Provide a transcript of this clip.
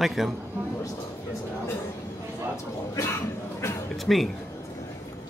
Hi, Kim. It's me.